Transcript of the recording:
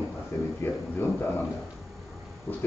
Hace 20 días Museum, da manga. Uste.